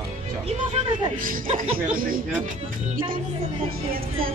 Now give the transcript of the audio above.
I możemy wejść. Dziękujemy pięknie. Witamy serdecznie w